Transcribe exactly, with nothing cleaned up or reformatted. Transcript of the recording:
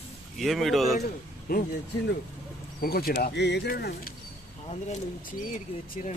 ఏం వీడియో? తెచ్చిండు. కొనుక్కొచ్చిరా? ఏ ఎక్కడ? ఆంధ్ర నుంచి ఇక్కడికి తెచ్చిరా.